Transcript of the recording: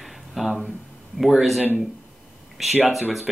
Whereas in Shiatsu, it's